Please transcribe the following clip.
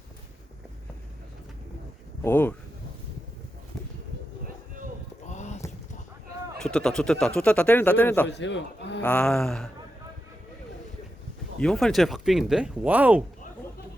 어우. 아, 좆됐다, 좆됐다, 좆됐다. 때린다, 때린다. 재호 형. 아, 이번 판이 제일 박빙인데? 와우.